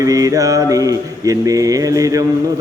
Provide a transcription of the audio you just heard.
വീരാ നീ എന്മേലിരുന്നു.